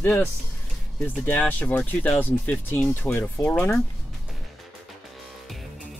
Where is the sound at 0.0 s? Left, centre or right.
Left.